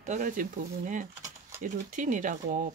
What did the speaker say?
떨어진 부분에 이 루틴이라고.